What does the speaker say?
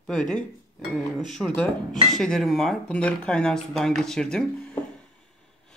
Böyle şurada şişelerim var. Bunları kaynar sudan geçirdim.